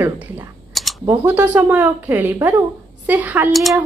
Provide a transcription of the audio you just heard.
ଖେଳୁଥିଲା। ବହୁତ ସମୟ ଖେଳିବାରୁ ସେ ହାଲିଆ।